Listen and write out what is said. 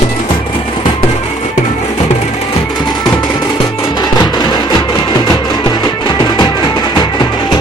(no speech)